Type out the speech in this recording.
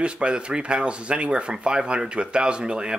Produced by the three panels is anywhere from 500 to 1,000 milliamp.